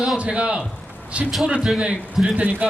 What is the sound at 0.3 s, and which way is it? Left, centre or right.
Speech, centre.